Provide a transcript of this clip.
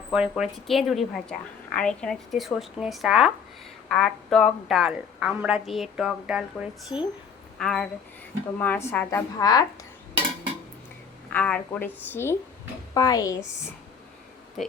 পরে করেছি কেঁদুরি ভাজা। আর এখানে হচ্ছে সজনে শাক আর টক ডাল, আমরা দিয়ে টক ডাল করেছি। আর তোমার সাদা ভাত, আর করেছি পায়েস। তো।